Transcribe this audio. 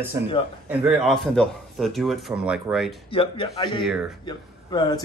And very often they'll do it from like right here. Yep. That's